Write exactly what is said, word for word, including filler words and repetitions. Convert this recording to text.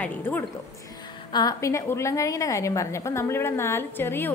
Add ചെയ്ത് കൊടുത്തു. പിന്നെ ഉരുളൻകിഴങ്ങിന്റെ കാര്യം പറഞ്ഞപ്പോൾ നമ്മളിവിടെ നാല് ചെറിയ